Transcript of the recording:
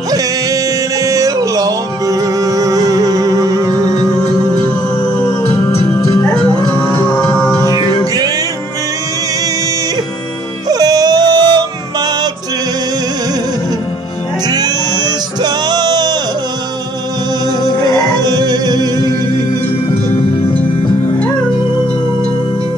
Any longer. You gave me a mountain this time.